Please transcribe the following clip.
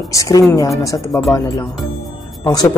Screen niya nasa baba na lang. Pang super.